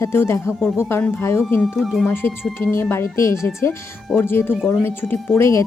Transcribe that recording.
সাথেও দেখা করব, কারণ ভাইও কিন্তু 2 মাসের ছুটি নিয়ে বাড়িতে এসেছে। ওর যেহেতু গরমের ছুটি পড়ে গেছে।